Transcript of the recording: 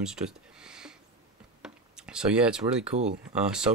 Just so yeah, it's really cool.